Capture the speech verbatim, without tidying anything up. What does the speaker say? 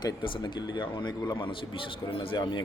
কাটতেছে না কি লিগা অনেকগুলো মানুষই বিশ্বাস করে না যে আমি।